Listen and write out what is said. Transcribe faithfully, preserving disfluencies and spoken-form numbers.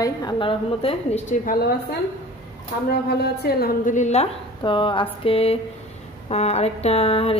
আল্লাহর রহমতে নিশ্চয়ই ভালো আছেন, আমরা ভালো আছি আলহামদুলিল্লাহ। তো আজকে আরেকটা।